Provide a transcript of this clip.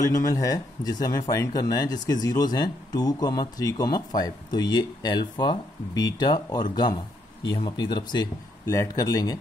Polynomial है जिसे हमें फाइंड करना है जिसके जीरोज हैं 2, 3, 5। तो ये अल्फा, बीटा और गामा ये हम अपनी तरफ से लेट कर लेंगे।